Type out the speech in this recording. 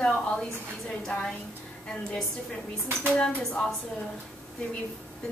Though all these bees are dying, and there's different reasons for them, there's also that we've been